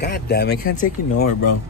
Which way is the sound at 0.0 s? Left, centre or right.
Left.